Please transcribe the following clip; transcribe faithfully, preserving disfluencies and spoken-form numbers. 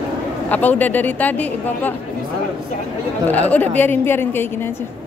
Apa udah dari tadi, Bapak? Udah biarin biarin kayak gini aja.